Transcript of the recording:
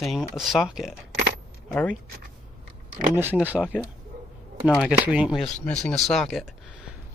A socket. Are we? Are we missing a socket? No, I guess we ain't missing a socket.